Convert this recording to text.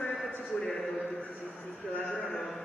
Категория до 50 килограммов.